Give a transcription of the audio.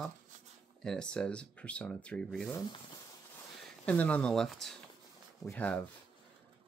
And it says Persona 3 Reload. And then on the left, we have